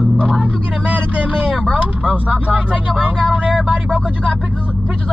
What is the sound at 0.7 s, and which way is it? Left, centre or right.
Speech, right.